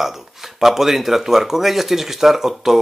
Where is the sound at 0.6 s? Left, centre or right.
Centre.